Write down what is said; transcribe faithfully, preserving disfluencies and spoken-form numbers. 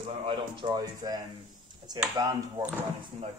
I don't drive, um, I'd say a van to work or anything like.